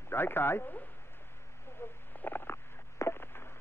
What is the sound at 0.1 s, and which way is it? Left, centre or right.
Speech, left.